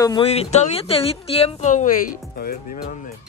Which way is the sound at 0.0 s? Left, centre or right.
Centre.